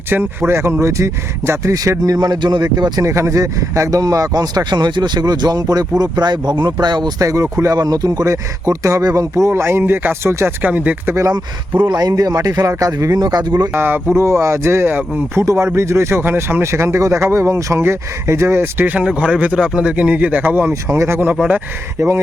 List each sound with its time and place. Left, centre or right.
0.1 s speech: right
2.6 s speech: right
3.0 s speech: right
7.2 s speech: right
8.2 s speech: right
9.5 s speech: right
11.3 s speech: right
11.9 s speech: right
13.2 s speech: right
13.7 s speech: right
14.2 s speech: right
15.4 s speech: right
20.8 s speech: right